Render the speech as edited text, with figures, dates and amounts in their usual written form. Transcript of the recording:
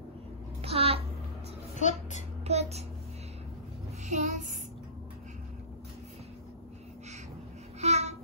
Pot. Put. Put his hat.